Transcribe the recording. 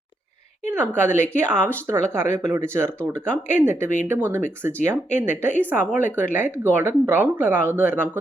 ഇനി നമുക്കതിലേക്ക് ആവശ്യത്തിനുള്ള കറിവേപ്പില കൂടി ചേർത്ത് കൊടുക്കാം. എന്നിട്ട് വീണ്ടും ഒന്ന് മിക്സ് ചെയ്യാം. എന്നിട്ട് ഈ സവോളയ്ക്ക് ഒരു light golden brown colour ആകുന്ന വരെ നമുക്ക്